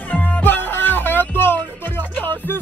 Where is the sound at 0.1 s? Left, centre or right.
Left.